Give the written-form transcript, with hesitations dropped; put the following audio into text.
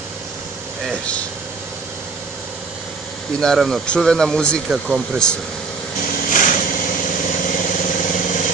Eš. I naravno čuvena muzika kompresora.